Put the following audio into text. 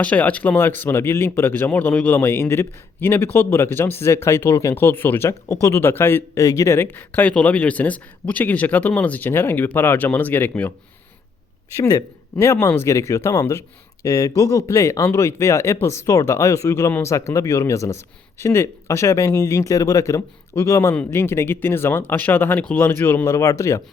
Aşağıya açıklamalar kısmına bir link bırakacağım. Oradan uygulamayı indirip yine bir kod bırakacağım. Size kayıt olurken kod soracak. O kodu da girerek kayıt olabilirsiniz. Bu çekilişe katılmanız için herhangi bir para harcamanız gerekmiyor. Şimdi ne yapmanız gerekiyor? Tamamdır. Google Play, Android veya Apple Store'da iOS uygulamamız hakkında bir yorum yazınız. Şimdi aşağıya ben linkleri bırakırım. Uygulamanın linkine gittiğiniz zaman aşağıda hani kullanıcı yorumları vardır ya.